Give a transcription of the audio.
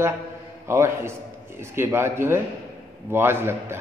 और इसके बाद जो है वाज लगता है।